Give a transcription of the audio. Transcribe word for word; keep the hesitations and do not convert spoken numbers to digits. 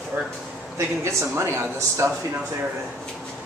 Or they can get some money out of this stuff, you know, if they were to.